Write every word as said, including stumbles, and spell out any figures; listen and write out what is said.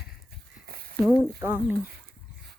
นู้นกองหนึ่ง